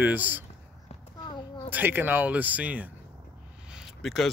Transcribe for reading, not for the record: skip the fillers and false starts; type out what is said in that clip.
Is taking all this in, because